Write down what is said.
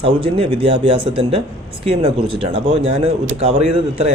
സൗജന്യ വിദ്യാഭ്യാസത്തിന്റെ സ്കീമിനെ കുറിച്ചിട്ടാണ്. അപ്പോൾ ഞാൻ ഇത് കവർ ചെയ്തത് ഇത്ര.